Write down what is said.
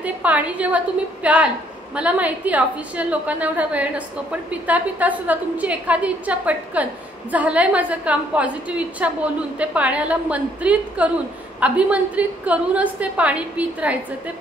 ते पाणी जेव्हा तुम्ही प्याल, मला माहिती आहे ऑफिशियल लोकांना एवढा वेळ नसतो, पण पिता पिता सुद्धा तुमची एखादी इच्छा पटकन झालंय माझं काम, पॉझिटिव्ह इच्छा बोलून ते पाण्याला मंत्रित करून अभिमंत्रित करूनच ते पाणी पित राहायचं. ते.